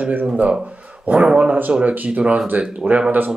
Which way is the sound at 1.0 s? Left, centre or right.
Right.